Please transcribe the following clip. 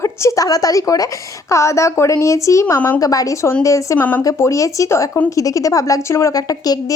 করছি তাড়াতাড়ি করে খাওয়া দাওয়া করে নিয়েছি। মামামকে বাড়ি সন্ধে এসে মামামকে পড়িয়েছি। তো এখন খিদে খিদে ভাব লাগছিলো বলে ওকে একটা কেক দিয়ে।